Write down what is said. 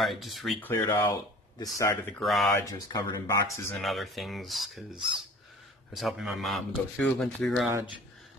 I just re-cleared out this side of the garage. It was covered in boxes and other things because I was helping my mom go through a bunch of the garage.